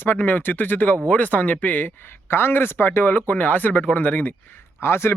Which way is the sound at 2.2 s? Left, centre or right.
Left.